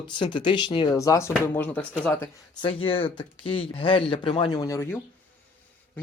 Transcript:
Синтетичні засоби, можна так сказати. Це є такий гель для приманювання роїв.